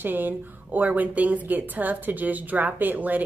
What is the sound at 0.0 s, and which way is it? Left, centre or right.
Speech, right.